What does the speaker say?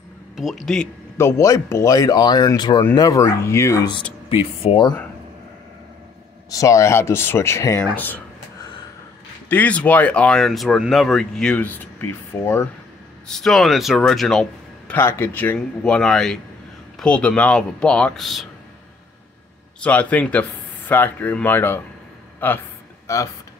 The white blade irons were never used before. Sorry, I had to switch hands. These white irons were never used before. Still in its original packaging when I pulled them out of a box. So I think the factory might have effed